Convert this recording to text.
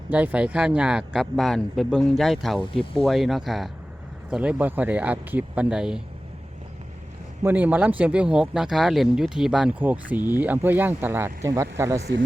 ยายไฝข้ายากกลับบ้านไปเบิ่งยายเฒ่าที่ป่วยเนาะค่ะ ก็เลยบ่ค่อยได้อัพคลิปปานใด มื้อนี้หมอลำเสียงวิหกนะคะเล่นอยู่ที่บ้านโคกศรีอำเภอย่างตลาดจังหวัดกาฬสินธุ์